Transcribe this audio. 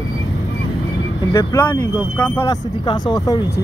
In the planning of Kampala City Council Authority.